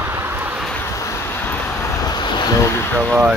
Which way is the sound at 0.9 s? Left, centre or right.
Left.